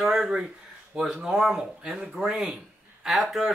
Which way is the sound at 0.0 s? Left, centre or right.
Centre.